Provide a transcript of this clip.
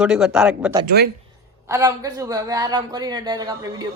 થોડીક વાર તારક મહેતા જોઈને આરામ કરશું ભાઈ. હવે આરામ કરીને ડાયરેક્ટ આપણે વિડીયો.